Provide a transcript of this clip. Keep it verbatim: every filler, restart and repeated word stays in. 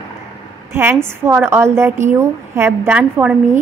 Thanks for all that you have done for me.